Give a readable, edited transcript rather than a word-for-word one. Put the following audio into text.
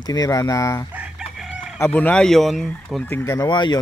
Tinira na abunayon, konting kanawayon.